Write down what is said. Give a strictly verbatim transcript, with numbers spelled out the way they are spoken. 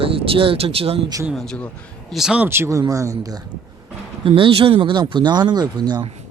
지하 일 층, 지상 육 층이면 저거 이게 상업지구의 모양인데 이 맨션이면 그냥 분양하는 거예요, 분양.